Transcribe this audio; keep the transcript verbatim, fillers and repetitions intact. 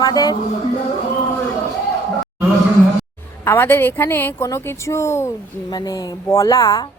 আমাদের আমাদের এখানে কোনো কিছু মানে বলা।